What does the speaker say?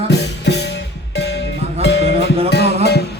มาครับเดินนะครับเดินแล้วเข้านะครับ